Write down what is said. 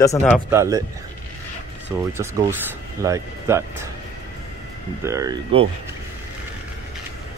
Doesn't have tali, so it just goes like that. There you go.